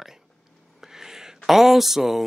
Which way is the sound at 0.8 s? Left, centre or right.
Centre.